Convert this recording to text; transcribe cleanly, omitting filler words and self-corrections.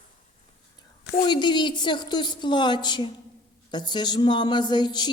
Ой, дивіться, хтось плаче. Та це ж мама зайчиха.